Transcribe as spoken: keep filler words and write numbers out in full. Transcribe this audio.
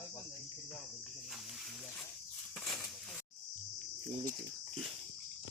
వీడికి.